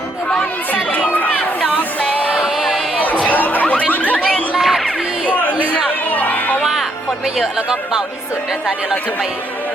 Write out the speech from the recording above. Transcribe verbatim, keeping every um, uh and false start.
บน Stinking Dog แล้ว เป็นเครื่องเล่นแรกที่เลือก เพราะว่าคนไม่เยอะแล้วก็เบาที่สุดนะจ๊ะ เดี๋ยวเราจะไป